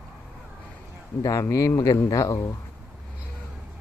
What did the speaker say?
Ang dami, maganda oh.